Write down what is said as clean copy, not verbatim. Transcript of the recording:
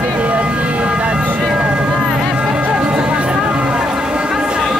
Vedere lì.